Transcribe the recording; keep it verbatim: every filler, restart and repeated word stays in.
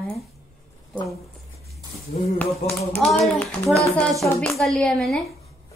है तो और थोड़ा सा शॉपिंग कर लिया है मैंने।